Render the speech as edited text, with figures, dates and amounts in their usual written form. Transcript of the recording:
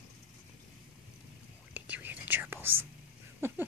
Did you hear the chirples?